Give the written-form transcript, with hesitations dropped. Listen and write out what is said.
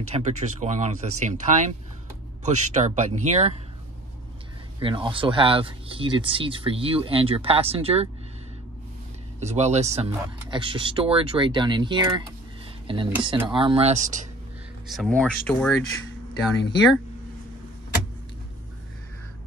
Temperatures going on at the same time. Push start button here. You're going to also have heated seats for you and your passenger, as well as some extra storage right down in here. And then the center armrest, some more storage down in here.